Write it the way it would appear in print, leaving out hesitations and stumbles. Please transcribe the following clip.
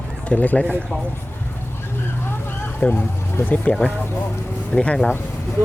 เคนเล็กๆอะ เติมดูซิเปียกไหม อันนี้แห้งแล้ว